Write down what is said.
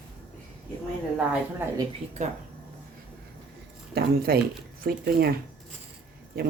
ยังไม่ละลายเท่าไหร่เลยพริกอะ ตำใส่ฟิตไว้ไง ยัง